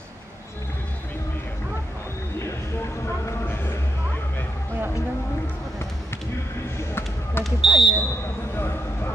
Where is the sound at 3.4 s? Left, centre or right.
Left.